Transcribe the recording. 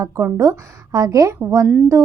ಹಾಕ್ಕೊಂಡು ಹಾಗೆ ಒಂದು.